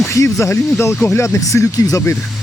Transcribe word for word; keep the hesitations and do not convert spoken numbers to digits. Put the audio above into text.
Лохів взагалі недалекоглядних селюків забитих.